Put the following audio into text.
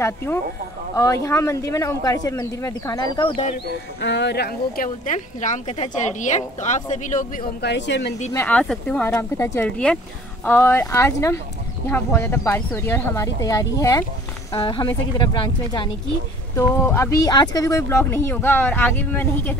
जाती हूँ। और यहाँ मंदिर में ना, ओमकारेश्वर मंदिर में दिखाना हल्का, उधर वो क्या बोलते हैं, राम कथा चल रही है। तो आप सभी लोग भी ओमकारेश्वर मंदिर में आ सकते हो, वहाँ राम कथा चल रही है। और आज ना यहाँ बहुत ज़्यादा बारिश हो रही है और हमारी तैयारी है हमेशा की तरह ब्रांच में जाने की। तो अभी आज का भी कोई ब्लॉग नहीं होगा और आगे भी मैं नहीं कह